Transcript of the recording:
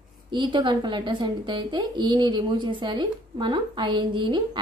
ఈతో కనుక letters end అయితే ఈని remove చేసేయాలి, మనం ఐఎన్జీని.